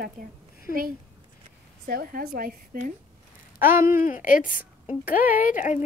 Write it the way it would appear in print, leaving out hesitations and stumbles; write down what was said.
Second. So, how's life been? It's good. I